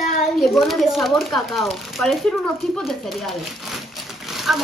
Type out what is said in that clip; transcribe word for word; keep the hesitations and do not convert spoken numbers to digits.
Que pone de sabor cacao. Parecen unos tipos de cereales.